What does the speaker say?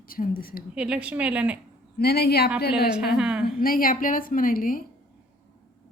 छान दिसेल. हे लक्ष्मीला नाही. नाही नाही, ही आपल्याला. आपल्याला छान, हा. नाही, ही आपल्यालाच म्हणाली.